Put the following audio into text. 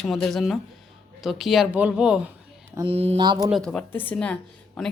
আমাদের জন্য। তো কি আর বলবো, না বলে তো পারতেছি না। অনেক।